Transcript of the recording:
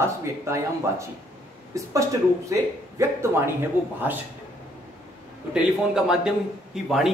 व्यक्तायाम वाची, स्पष्ट रूप से व्यक्त वाणी है वो भाष है। तो टेलीफोन का माध्यम ही वाणी।